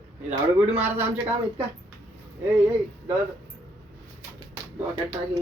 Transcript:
हे झाडू बिडू मारायचं आमचे काम आहेत का? ए ए, डोक्यात टाकीन.